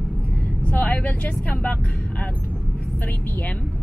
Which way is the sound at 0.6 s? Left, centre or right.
Left.